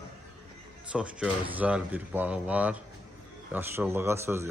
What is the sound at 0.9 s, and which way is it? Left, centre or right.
Speech, centre.